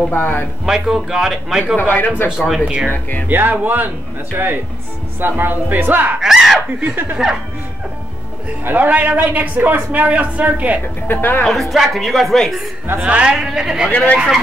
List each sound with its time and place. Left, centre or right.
0.1 s speech: left
0.7 s speech: centre
1.8 s speech: left
2.2 s speech: centre
2.9 s speech: left
3.3 s speech: right
6.2 s a sound: centre
8.6 s a man's voice: right
11.1 s speech: left
11.7 s speech: centre
13.0 s speech: centre
13.8 s speech: left
14.1 s speech: centre